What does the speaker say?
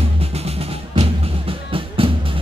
(no speech)